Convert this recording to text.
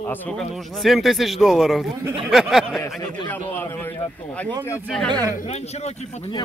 А сколько нужно? 7 тысяч долларов. Они тебя обманывают. Помните, как Гранд Чероки.